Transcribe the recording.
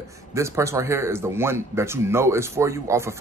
This person right here is the one that you know is for you off of.